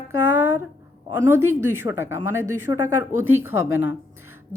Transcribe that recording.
টাকার অনধিক 200 টাকা, মানে 200 টাকার অধিক হবে না।